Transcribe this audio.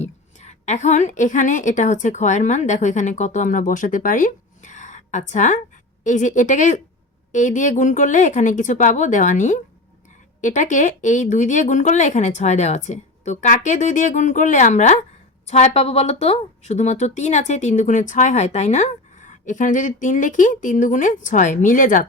এখন এখানে এটা হচ্ছে ক্ষয়ের মান। দেখো এখানে কত আমরা বসাতে পারি। আচ্ছা, এই যে এটাকে এই দিয়ে গুণ করলে এখানে কিছু পাবো, দেওয়া নেই। এটাকে এই 2 দিয়ে গুণ করলে এখানে 6 দেওয়া আছে। তো কাকে 2 দিয়ে গুণ করলে আমরা 6 পাবো বলো তো? শুধুমাত্র 3 আছে, 3 দুগুণে 6 হয়, তাই না? এখানে যদি 3 লিখি, 3 দুগুণে 6 মিলে যাচ্ছে।